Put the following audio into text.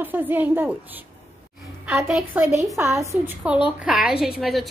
Fazer ainda hoje. Até que foi bem fácil de colocar, gente, mas eu